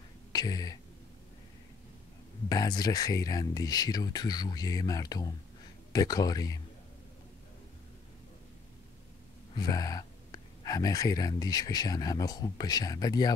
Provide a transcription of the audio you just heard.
که بذر خیراندیشی رو تو روحیه مردم بکاریم و همه خیراندیش بشن، همه خوب بشن. بعد.